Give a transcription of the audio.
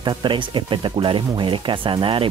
Estas tres espectaculares mujeres Casanare.